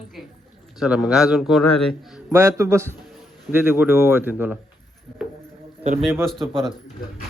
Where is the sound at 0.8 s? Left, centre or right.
Centre.